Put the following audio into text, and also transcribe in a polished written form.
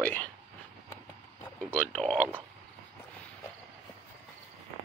Good dog.